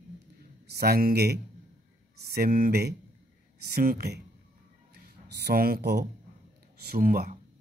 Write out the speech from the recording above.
Sange, sembe, sinxe. Sonko, sumba.